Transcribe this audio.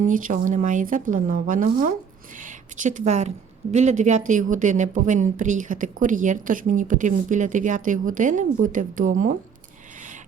Нічого немає запланованого. В четвер біля 9 години повинен приїхати кур'єр, тож мені потрібно біля 9 години бути вдома.